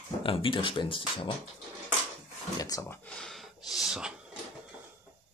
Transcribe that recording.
Ah, widerspenstig aber. Jetzt aber. So.